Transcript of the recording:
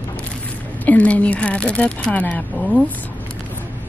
And then you have the pineapples.